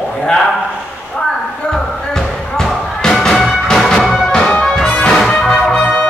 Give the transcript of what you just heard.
你睇下。 One, two, three, four.